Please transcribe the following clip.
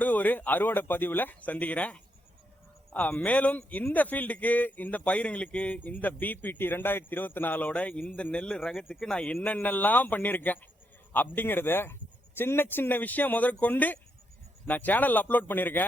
ஒரு அறுவடை பதிவில் சந்திக்கிறேன். மேலும் இந்த ஃபீல்டுக்கு, இந்த பயிருங்களுக்கு, இந்த பிபிடி 2024ஓட இந்த நெல் ரகத்துக்கு நான் என்னென்னலாம் பண்ணியிருக்கேன் அப்படிங்கிறத சின்ன சின்ன விஷயம் முதற்கொண்டு நான் சேனல் அப்லோட் பண்ணியிருக்கேன்.